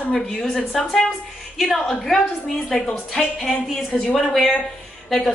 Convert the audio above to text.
Reviews, and sometimes, you know, a girl just needs like those tight panties because you want to wear like a